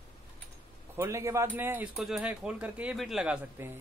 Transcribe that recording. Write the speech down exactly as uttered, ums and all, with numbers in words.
खोलने के बाद में इसको जो है खोल करके ये बीट लगा सकते हैं।